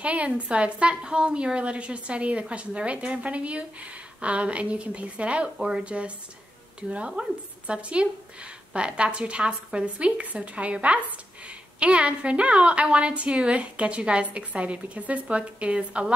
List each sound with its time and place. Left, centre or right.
0.0 s a woman's voice: right